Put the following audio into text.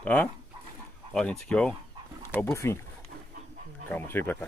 Tá? Ó, gente, esse aqui é o bufinho. Calma, deixa eu ir pra cá.